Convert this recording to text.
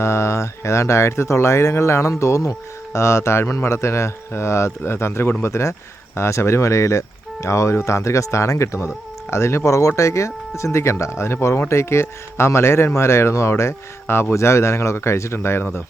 ഏതാണ്ട് 1900-കളിലാണെന്ന് തോന്നുന്നു താഴമൺ മഠത്തിന്, തന്ത്രി കുടുംബത്തിന് ശബരിമലയിൽ ആ ഒരു താന്ത്രിക സ്ഥാനം കിട്ടുന്നത്. അതിന് പുറകോട്ടേക്ക് ചിന്തിക്കണ്ട, അതിന് പുറകോട്ടേക്ക് ആ മലയരന്മാരായിരുന്നു അവിടെ ആ പൂജാവിധാനങ്ങളൊക്കെ കഴിച്ചിട്ടുണ്ടായിരുന്നത്.